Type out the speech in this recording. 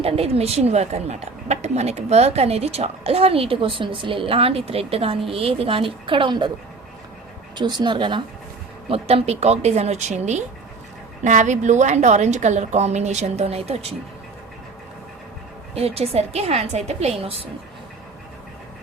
ఏంటంటే ఇది machine work అనమాట. బట్ మనకి వర్క్ అనేది చాలా నీట్గా వస్తుంది. అసలు ఎలాంటి థ్రెడ్ కానీ ఏది కానీ ఇక్కడ ఉండదు. చూస్తున్నారు కదా, మొత్తం పికాక్ డిజైన్ వచ్చింది. Navy blue and orange colour కాంబినేషన్తో అయితే వచ్చింది. ఇది వచ్చేసరికి హ్యాండ్స్ అయితే ప్లెయిన్ వస్తుంది.